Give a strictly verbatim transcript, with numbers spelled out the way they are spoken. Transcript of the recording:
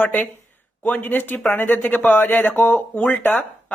ঘটে। কোন জিনিসটি প্রাণীদের থেকে পাওয়া যায়? দেখো, উলটা।